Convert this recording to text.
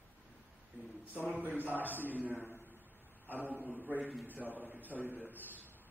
And some of the things I see in there, I won't go into great detail, but I can tell you this.